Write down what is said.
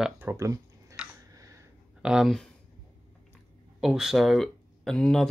That problem. Also, another